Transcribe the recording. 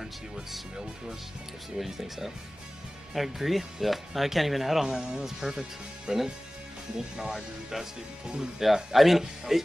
See what's available to us. What do you think, Sam? I agree. Yeah. I can't even add on that one. It was perfect. Brendan? No, I agree with that statement totally. Yeah. I mean,